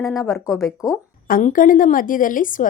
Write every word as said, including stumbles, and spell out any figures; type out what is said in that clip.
ಬರ್ಕೋಬೇಕು. ಅಂಕಣದ ಮಧ್ಯದಲ್ಲಿ ಸ್ವ.